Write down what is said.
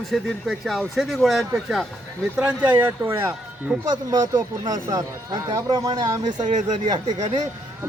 औषधींपेक्षा, औषधी गोळ्यांपेक्षा मित्रांच्या या टोळ्या खूपच महत्त्वपूर्ण असतात आणि त्याप्रमाणे आम्ही सगळेजण या ठिकाणी.